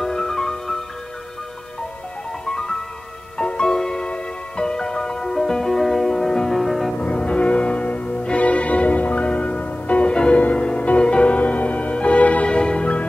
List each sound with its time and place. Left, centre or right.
0.0 s music: centre
2.4 s music: centre
7.0 s music: left